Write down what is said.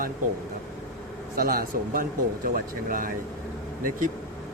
านโป่งครับ สลาสมบ้านโป่งจังหวัดเชียงราย ในคลิป